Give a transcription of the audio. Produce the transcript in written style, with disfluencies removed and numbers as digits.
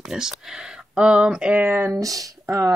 Yes. And